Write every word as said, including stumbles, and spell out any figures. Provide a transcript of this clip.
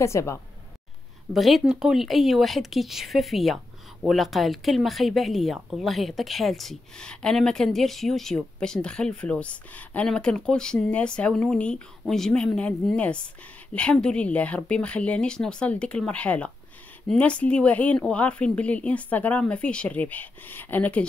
كتب: بغيت نقول لأي واحد كيتشفى فيا ولا قال كلمة خايبة عليا، الله يعطيك حالتي. أنا ما كنديرش يوتيوب باش ندخل الفلوس، أنا ما كنقولش الناس عاونوني ونجمع من عند الناس. الحمد لله ربي ما خلانيش نوصل لديك المرحلة. الناس اللي واعيين وعارفين باللي الانستغرام ما فيهش الربح، أنا.